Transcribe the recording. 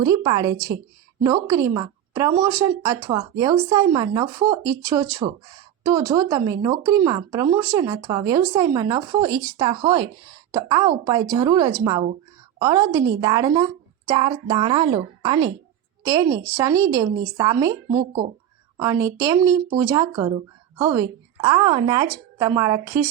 પૂરી પાડે છે. નોકરીમાં પ્રમોશન અથવા વ્યવસાયમાં નફો ઈચ્છો છો તો જો તમે નોકરીમાં પ્રમોશન અથવા વ્યવસાયમાં નફો ઈચ્છતા હોય તો આ ઉપાય જરૂર અજમાવો. અડદની દાળના 4 દાણા લો અને તેને શનિદેવની સામે મૂકો અને તેમની પૂજા કરો. હવે આ અનાજ તમારા ખિસ્સા.